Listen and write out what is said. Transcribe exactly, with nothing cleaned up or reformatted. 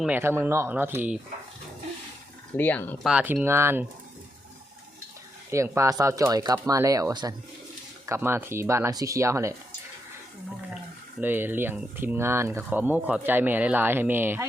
แม่ทางเมืองนอกเนาะที่ เลี้ยงปลาทีมงาน เลี้ยงปลาสาวจ่อยกลับมาแล้วว่าซั่น กลับมาที่บ้านหลังสีเขียวหั่นแหละ เลยเลี้ยงทีมงานก็ขอมุกขอบใจแม่หลายๆให้แม่